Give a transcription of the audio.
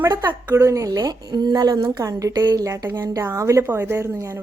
നമ്മുടെ തക്കുടൂനല്ലേ ഇന്നലെ ഒന്നും കണ്ടിട്ടേ ഇല്ല കേട്ടോ. ഞാൻ രാവിലെ പോയതായിരുന്നു. ഞാൻ.